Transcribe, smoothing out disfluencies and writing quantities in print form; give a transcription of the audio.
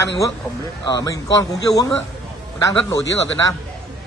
Mình uống. Không biết. Ở mình con cũng chưa uống nữa. Đang rất nổi tiếng ở Việt Nam.